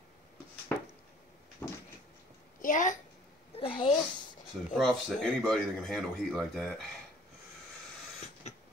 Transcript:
Yeah. Nice. So the props to anybody that can handle heat like that.